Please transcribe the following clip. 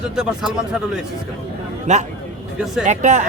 আবার সালমান শাহ লয়েছিস কেন? না, ঠিক আছে। একটা।